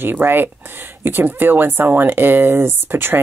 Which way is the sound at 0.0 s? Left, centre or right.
Right.